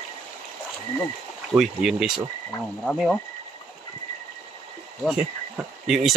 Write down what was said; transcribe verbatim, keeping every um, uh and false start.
Uy, yun guys oh. Oh, marami oh. Yung isa.